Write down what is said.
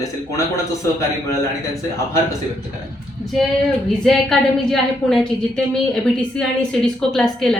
असेल, कोणाकोणाचं सहकार्य मिळालं आणि त्यांचे आभार कसे व्यक्त कराल? जे व्हिजे अकॅडमी जी आहे पुण्याची, जिथे मी ABTC आणि सिडिस्को क्लास केला.